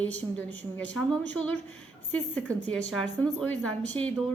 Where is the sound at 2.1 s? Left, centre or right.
Centre.